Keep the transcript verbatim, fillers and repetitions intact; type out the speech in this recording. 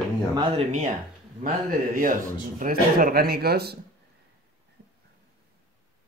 Mía. Madre mía, madre de Dios. Restos orgánicos.